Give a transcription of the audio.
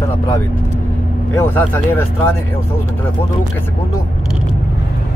Napraviti. Evo sad sa lijeve strane, evo sad uzmem telefon u ruke, sekundu.